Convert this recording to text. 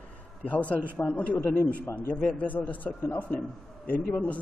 Die Haushalte sparen und die Unternehmen sparen. Ja, wer soll das Zeug denn aufnehmen? Irgendjemand muss